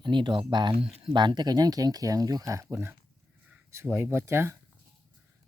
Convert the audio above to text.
อันนี้ดอกบาน บานแต่ก็ยังแข็งๆ อยู่ค่ะ พุ้นน่ะ สวยบ่จ๊ะ